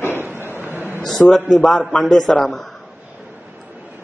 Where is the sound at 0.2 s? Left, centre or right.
Right.